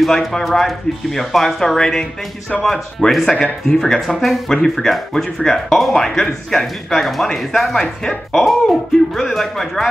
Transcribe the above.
You liked my ride, please give me a 5-star rating. Thank you so much. Wait a second. Did he forget something? What did he forget? What'd you forget? Oh my goodness, he's got a huge bag of money. Is that my tip? Oh, he really liked my drive.